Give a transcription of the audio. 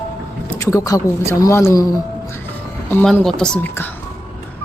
족욕하고 이제 업무하는 거 어떻습니까?